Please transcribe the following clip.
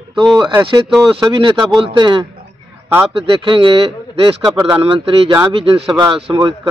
तो ऐसे तो सभी नेता बोलते हैं। आप देखेंगे देश का प्रधानमंत्री जहाँ भी जनसभा संबोधित।